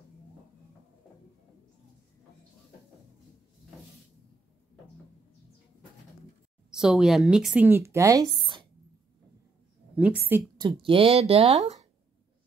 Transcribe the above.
So we are mixing it, guys. Mix it together.